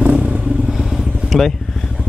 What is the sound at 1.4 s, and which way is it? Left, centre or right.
Vehicle, centre.